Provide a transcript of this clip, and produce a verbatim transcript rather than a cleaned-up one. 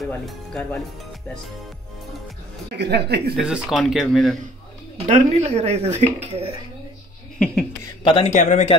वाली घर वाली best. This is concave mirror. डर नहीं लग रहा है इसे देख के? पता नहीं कैमरे में क्या।